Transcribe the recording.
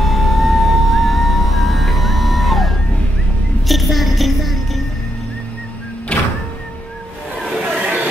Exotic.